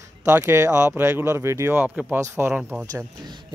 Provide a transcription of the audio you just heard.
ताकि आप regular video आपके पास फ़ौरन पहुँचे।